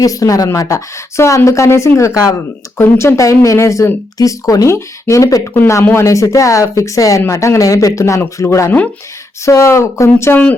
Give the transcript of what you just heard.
ఇస్తున్నారనమాట. So అందుకనేసి ఇంకా కొంచెం టైం నేనే తీసుకొని నేను పెట్టుకున్నాము అనేసి అయితే ఫిక్స్ అయ్యాను అనమాట. ఇంకా నేనే పెడుతున్నాను ఉక్సులు కూడాను. సో కొంచెం.